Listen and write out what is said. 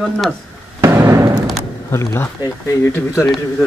আল্লাহ। এই এটার ভিতরে, এটার ভিতরে।